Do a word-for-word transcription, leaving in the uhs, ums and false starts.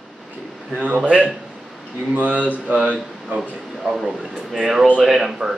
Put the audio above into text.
Okay, pounce. Roll the hit. You must, uh, okay, yeah, I'll roll the hit. Yeah, roll the hit him first.